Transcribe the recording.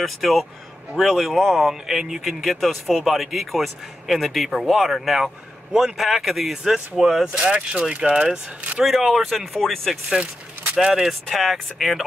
They're still really long, and you can get those full body decoys in the deeper water. Now, one pack of these, this was actually, guys, $3.46. That is tax and